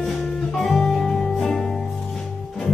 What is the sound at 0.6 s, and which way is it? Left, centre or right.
Music, centre.